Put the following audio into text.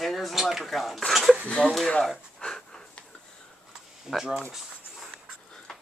Haters and leprechauns. That's all we are. And drunks.